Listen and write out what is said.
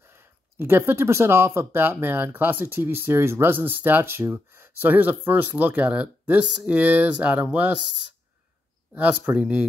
You get 50% off of Batman Classic TV Series resin statue. So here's a first look at it. This is Adam West. That's pretty neat.